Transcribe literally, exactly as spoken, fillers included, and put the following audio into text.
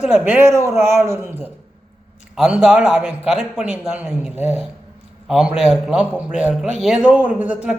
வேற ஒரு ஆள் இருந்து அந்த ஆள் அவன் கரெக்ட் பண்ணியிருந்தான்னு வைங்களேன், ஆம்பளையாக இருக்கலாம் பொம்பளையாக இருக்கலாம், ஏதோ ஒரு விதத்தில்.